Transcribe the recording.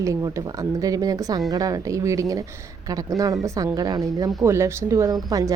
ഇങ്ങോട്ട് വന്നു കഴിയുമ്പോൾ ഞങ്ങൾക്ക് സങ്കടമാണ് കേട്ടോ. ഈ വീടിങ്ങനെ കിടക്കുന്ന കാണുമ്പോൾ സങ്കടമാണ്. ഇനി നമുക്ക് 1 ലക്ഷം രൂപ നമുക്ക് പഞ്ചായത്ത്.